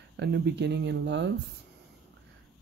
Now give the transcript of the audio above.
A new beginning in love.